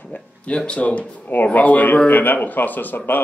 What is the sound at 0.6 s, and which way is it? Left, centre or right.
A man's voice, left.